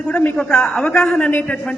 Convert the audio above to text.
కూడా మీకు ఒక అవగాహన అనేటటువంటి.